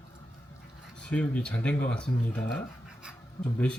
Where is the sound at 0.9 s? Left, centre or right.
Left.